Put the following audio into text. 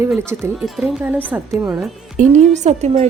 വെളിച്ചത്തിൽ ഇത്രയും കാലം സത്യമാണ്, ഇനിയും സത്യമായി.